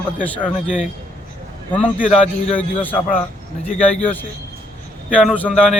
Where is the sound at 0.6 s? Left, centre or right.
Left.